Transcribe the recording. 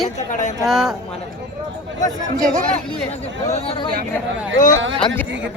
तुमचे का? आमची.